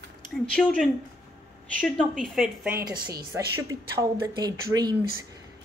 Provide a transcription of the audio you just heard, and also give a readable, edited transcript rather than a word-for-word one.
And children should not be fed fantasies. They should be told that their dreams